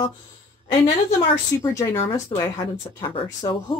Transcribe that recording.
And none of them are super ginormous the way I had in September. So